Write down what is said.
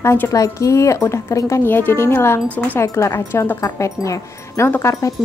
Lanjut lagi, udah kering kan ya, jadi ini langsung saya gelar aja untuk karpetnya. Nah, untuk karpetnya